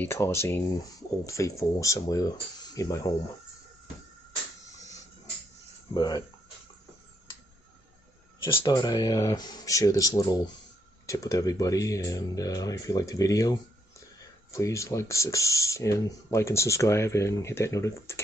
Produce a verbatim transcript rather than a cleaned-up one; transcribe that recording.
Causing Old Faithful somewhere in my home. But just thought I uh, share this little tip with everybody, and uh, if you like the video, please like and like and subscribe and hit that notification.